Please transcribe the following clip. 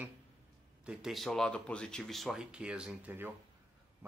Tem seu lado positivo e sua riqueza, entendeu?